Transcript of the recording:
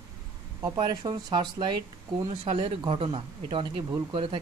Operation searchlight কোন সালের ঘটনা? এটা অনেকে ভুল করে থাকে।